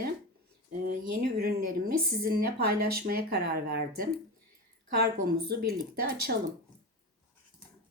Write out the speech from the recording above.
Yeni ürünlerimi sizinle paylaşmaya karar verdim. Kargomuzu birlikte açalım.